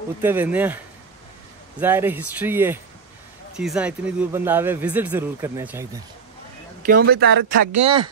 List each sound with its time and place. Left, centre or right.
0.2 s speech: centre
1.8 s speech: centre
7.0 s speech: right
7.8 s speech: centre